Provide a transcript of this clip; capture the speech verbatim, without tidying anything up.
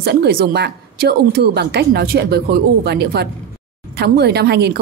Dẫn người dùng mạng chữa ung thư bằng cách nói chuyện với khối u và niệm Phật. Tháng mười năm hai nghìn.